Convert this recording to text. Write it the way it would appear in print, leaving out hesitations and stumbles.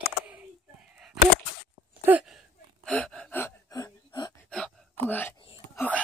Oh god. Oh god.